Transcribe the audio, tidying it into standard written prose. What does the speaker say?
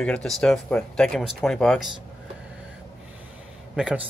Good at this stuff, but that game was 20 bucks. When it comes